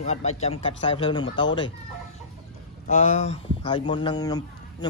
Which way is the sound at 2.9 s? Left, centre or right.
Left.